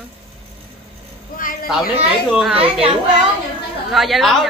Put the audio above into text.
Tạo nét dễ thương 10 kiểu. Rồi vậy lên.